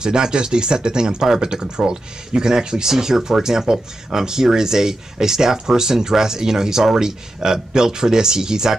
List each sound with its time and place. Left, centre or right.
0.0 s speech: centre